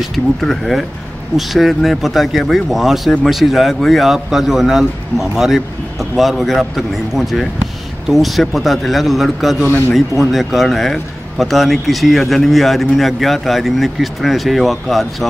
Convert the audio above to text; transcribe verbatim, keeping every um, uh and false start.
Distributor है उससे ने पता किया भाई वहाँ से मैसेज आया कि भाई आपका जो है ना हमारे अखबार वगैरह अब तक नहीं पहुँचे। तो उससे पता चला कि लड़का जो है नहीं पहुँचने के कारण है, पता नहीं किसी अजनबी आदमी ने, अज्ञात आदमी ने किस तरह से ये वाक़ा हादसा।